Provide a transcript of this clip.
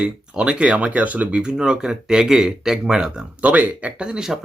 অনেকে আমাকে আসলে বিভিন্ন রকমের ট্যাগে ট্যাগ মারা দেন, তবে একটা জিনিস।